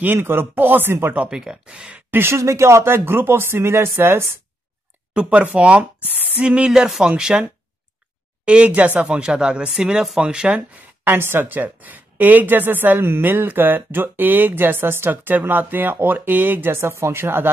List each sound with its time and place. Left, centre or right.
0.0 s a woman's voice: right
1.1 s speech: right
2.0 s speech: right
5.1 s speech: right
8.5 s speech: centre
11.1 s a woman's voice: right
16.7 s speech: right